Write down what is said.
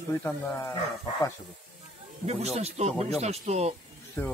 Του ήταν παπάς εδώ. Μήπως ήταν στο.